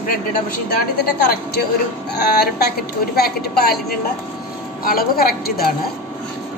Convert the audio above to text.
Bread ഇടാം. പക്ഷേ ഇതാണ് ഇതിന്റെ കറക്റ്റ് ഒരു അര പാക്കറ്റ്, ഒരു പാക്കറ്റ് പാലിനുള്ള അളവ് കറക്റ്റ് ഇതാണ്.